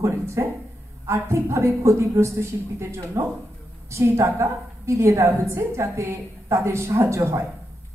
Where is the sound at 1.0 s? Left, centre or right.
Right.